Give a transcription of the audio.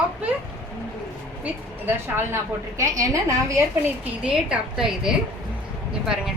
Top with இதான் shawl நான் போட்டிருக்கேன். ஏன்னா நான் வியர் பண்ணியிருக்கேன் இதே டாப் தான் இது. இங்கே பாருங்க.